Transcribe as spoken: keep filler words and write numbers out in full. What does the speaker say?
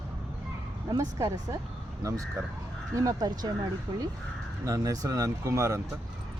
ನಮಸ್ಕಾರ ಸರ್. ನಮಸ್ಕಾರ. ನಿಮ್ಮ ಪರಿಚಯ ಮಾಡಿಕೊಳ್ಳಿ. ನನ್ನ ಹೆಸರು ನಂದಕುಮಾರ್ ಅಂತ.